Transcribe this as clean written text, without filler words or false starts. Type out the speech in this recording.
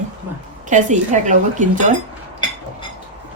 แค่สี่แพ็คเราก็กินจน